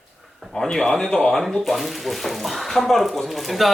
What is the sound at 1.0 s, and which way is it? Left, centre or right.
Speech, left.